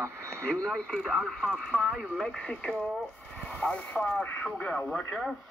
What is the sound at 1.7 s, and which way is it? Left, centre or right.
Speech, right.